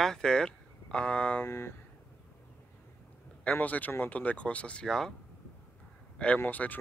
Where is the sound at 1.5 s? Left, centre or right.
Left.